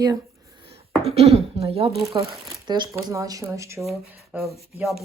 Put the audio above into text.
На яблуках теж позначено, що яблука.